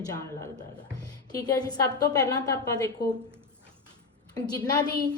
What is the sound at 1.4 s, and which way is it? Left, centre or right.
A woman's voice, centre.